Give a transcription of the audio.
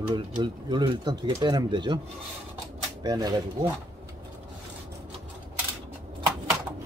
요로 일단 두 개 빼내면 되죠. 빼내가지고.